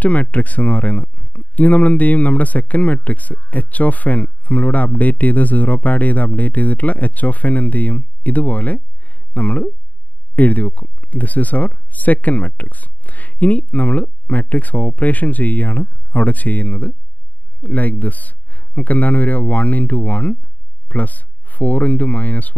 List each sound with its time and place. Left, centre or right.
0.0 s speech: left